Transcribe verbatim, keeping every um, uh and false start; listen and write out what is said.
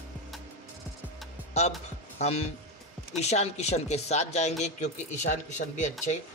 अब हम ईशान किशन के साथ जाएंगे क्योंकि ईशान किशन भी अच्छे।